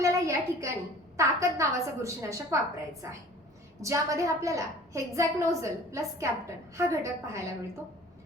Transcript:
आपल्याला या ठिकाणी ताकद नावाचं बुरशीनाशक वापरायचं आहे, ज्यामध्ये आपल्याला हेक्झॅकनोझल प्लस कॅप्टन हा घटक पाहायला मिळतो.